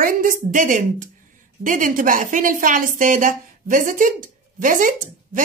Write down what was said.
Friends didn't. Didn't بقى فين الفعل السادة؟ Visited، visit.